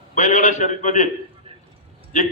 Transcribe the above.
बैलगाडा शर्यतीमध्ये. एक.